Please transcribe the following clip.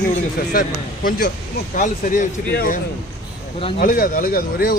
விடுங்க sir. Sir கொஞ்சம் கால் சரியாக வச்சுட்டு அழுகாது அழுகாது. ஒரே.